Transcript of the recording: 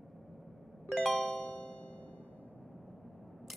(no speech)